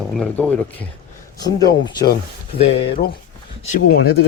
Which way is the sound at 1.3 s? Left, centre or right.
Centre.